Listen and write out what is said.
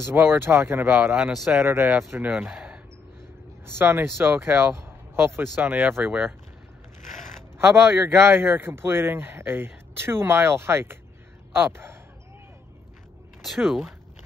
This is what we're talking about on a Saturday afternoon. Sunny SoCal, hopefully sunny everywhere. How about your guy here completing a 2-mile hike up to